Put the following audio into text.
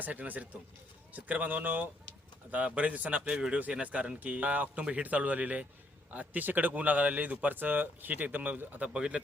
साठी नसेल तो शेतकरी बांधवांनो, आता बरेच दिवसांनी आपले व्हिडिओज येण्यास कारण की ऑक्टोबर हीट चालू झालेली आहे. अतिशय कडक ऊन लागायला, दुपारचं हीट एकदम. आता बघितलं.